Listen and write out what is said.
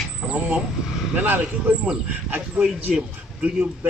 Moom nee naa la ki koy mën ak ki koy jéem duñu.